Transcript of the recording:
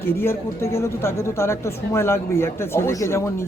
Career করতে গেলে তো তাকে তো তার একটা সময় লাগবেই। একটা ছেলেকে যেমন।